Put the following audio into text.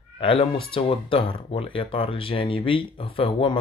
على مستوى الظهر والإطار الجانبي فهو.